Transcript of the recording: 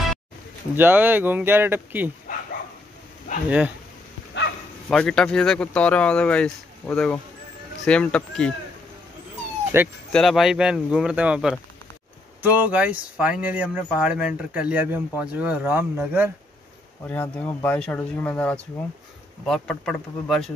जाओ घूम के आ रहे टपकी ये। बाकी टफ जैसा कुत्ता और है वहाँ देखो गाइस, वो देखो सेम टपकी। देख तेरा भाई बहन घूम रहे थे वहाँ पर। तो गाइस फाइनली हमने पहाड़ में एंटर कर लिया। अभी हम पहुँचे हुए रामनगर। और यहाँ देखो बारिश स्टार्ट हो चुकी है, मैं अंदर आ चुका हूँ। बहुत पट पट पट बारिश।